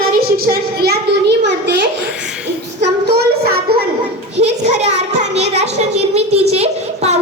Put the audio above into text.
नारी शिक्षण या दोन्हीमध्ये समतोल साधन हेच खऱ्या अर्थाने राष्ट्रनिर्मितीचे पाऊल.